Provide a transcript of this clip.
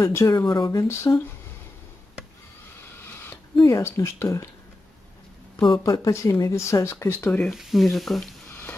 Джерема Робинса. Ну, ясно, что по теме Вестсайдской истории мюзикла.